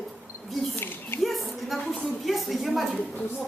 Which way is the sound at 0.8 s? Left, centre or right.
Left.